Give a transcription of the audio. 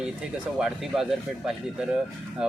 इथे कसं वाढती बाजारपेठ पाहिली तर.